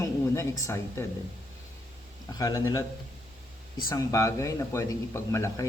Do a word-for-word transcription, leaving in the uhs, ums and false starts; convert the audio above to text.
Nung una, excited eh. Akala nila isang bagay na pwedeng ipagmalaki.